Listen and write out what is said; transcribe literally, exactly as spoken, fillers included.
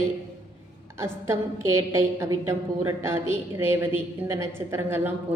அஸ்தம், கேட்டை, அவிட்டம், பூரட்டாதி, ரேவதி இந்த நட்சத்திரங்கள்லாம்.